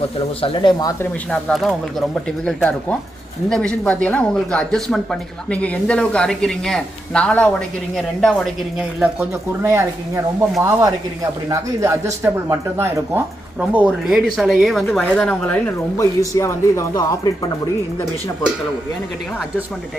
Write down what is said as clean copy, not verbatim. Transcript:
பொறுத்தளவு சல்லடை மாத்திரை மிஷினாக இருந்தால் தான் உங்களுக்கு ரொம்ப டிஃபிகல்ட்டாக இருக்கும். இந்த மிஷின் பார்த்தீங்கன்னா உங்களுக்கு அட்ஜஸ்ட்மெண்ட் பண்ணிக்கலாம். நீங்கள் எந்த அளவுக்கு அரைக்கிறீங்க, நாலாக உடைக்கிறீங்க, ரெண்டாக உடைக்கிறீங்க, இல்லை கொஞ்சம் குருணையாக இருக்கீங்க, ரொம்ப மாவாக அரைக்கிறீங்க அப்படின்னாக்க இது அட்ஜஸ்டபிள் மட்டும்தான் இருக்கும். ரொம்ப ஒரு லேடிஸாலேயே வந்து வயதானவங்களாலேயே ரொம்ப ஈஸியாக வந்து இதை வந்து ஆப்ரேட் பண்ண முடியும் இந்த மிஷினை பொறுத்தளவு. ஏன்னு கேட்டிங்கன்னா அட்ஜஸ்ட்மெண்ட்.